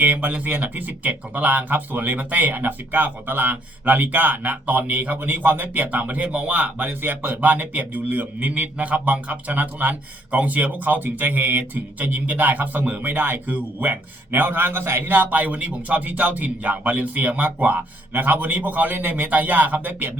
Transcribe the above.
กมบาเลนเซียอันดับที่ 17 ของตารางครับส่วนเลบันเต้อันดับ 19 ของตารางลาลิก้าณตอนนี้ครับวันนี้ความได้เปรียบต่างประเทศมองว่าบาเลนเซียเปิดบ้านได้เปรียบอยู่เหลื่อมนิดๆนะครับบังคับชนะเท่านั้นกองเชียร์พวกเขาถึงจะเฮถึงจะยิ้มกันได้ครับเสมอไม่ได้คือหูแหว่งแนวทางกระแสที่น่าไปวันนี้ผมชอบที่เจ้าถิ่นอย่างบาเลนเซียมากกว่านะครับวันนี้พวกเขาเล่นในเมตายาครับได้เปรียบ